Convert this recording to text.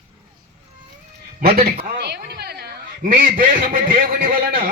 మొదటి దేవుని వలన మీ దేహము దేవుని వలన.